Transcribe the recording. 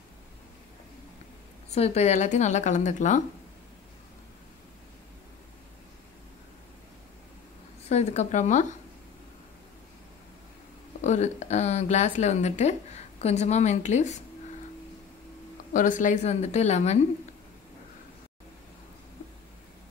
So இப்போ இது எல்லாத்தையும் நல்லா கலந்துக்கலாம். ஸோ இதுக்கப்புறமா ஒரு கிளாஸில் வந்துட்டு கொஞ்சமாக மின்ட் லீவ்ஸ், ஒரு ஸ்லைஸ் வந்துட்டு லெமன்.